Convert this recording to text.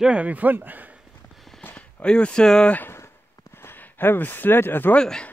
They're having fun. I used to have a sled as well.